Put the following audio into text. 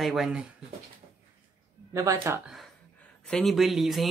Taiwan ni. Nampak tak? Saya ni beli, saya.